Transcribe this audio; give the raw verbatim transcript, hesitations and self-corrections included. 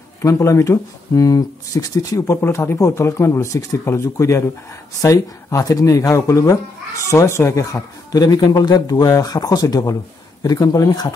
কিমান পালোঁ আমি এইটো? ছিক্সটি থ্ৰী ওপৰত পালোঁ থাৰ্টি ফ'ৰ, তলত কিমান পালোঁ? ছিক্সটিত পালোঁ। যোগ কৰি দিয়া এইটো চাৰি আঠে তিনি এঘাৰ, সকলোবোৰ ছয়, ছয় একে সাত। তো এতিয়া আমি কিমান পালোঁ? এতিয়া সাতশ চৈধ্য পালোঁ। এইটো কিমান পালোঁ আমি? সাত।